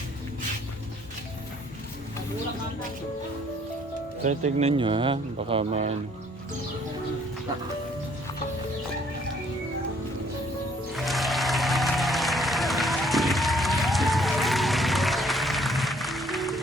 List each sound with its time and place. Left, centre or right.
4.2 s speech: right
10.9 s music: centre